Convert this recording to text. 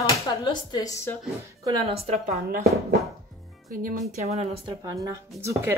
A fare lo stesso con la nostra panna. Quindi montiamo la nostra panna zuccherata.